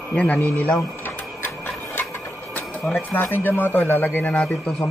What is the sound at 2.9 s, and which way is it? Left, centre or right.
Speech, left.